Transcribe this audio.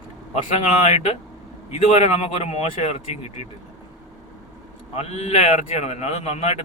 വർഷങ്ങളായിട്ട് ഇതുവരെ നമുക്കൊരു മോശം ഇറച്ചിയും കിട്ടിയിട്ടില്ല. നല്ല ഇറച്ചിയാണ് തന്നെ. അത് നന്നായിട്ട്.